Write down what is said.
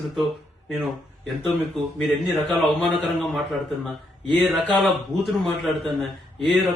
నేను ఎంతో మీకు మీరు ఎన్ని రకాల అవమానకరంగా మాట్లాడుతున్నా, ఏ రకాల బూతులు మాట్లాడుతున్నా, ఏ